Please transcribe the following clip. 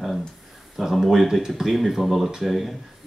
En daar een mooie dikke premie van willen krijgen.